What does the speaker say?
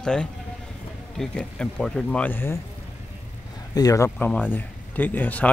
है, ठीक है, इम्पोर्टेड माल है, यूरोप का माल है, ठीक है।